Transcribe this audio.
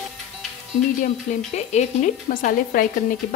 Medium flame पे 1 minute मसाले fry करने के बाद।